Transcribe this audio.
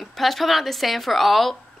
That's probably not the same for all.